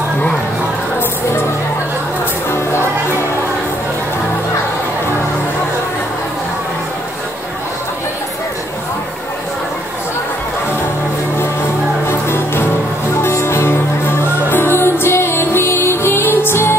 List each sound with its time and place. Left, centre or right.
2.5 s music: left
12.1 s music: left
13.3 s music: left